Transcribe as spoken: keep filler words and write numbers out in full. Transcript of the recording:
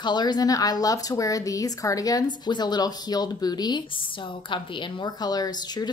Colors in it. I love to wear these cardigans with a little heeled booty. So comfy, and more colors, true to